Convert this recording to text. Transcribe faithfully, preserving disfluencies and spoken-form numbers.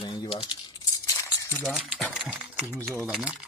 Rengi var. Şu da kırmızı olanı.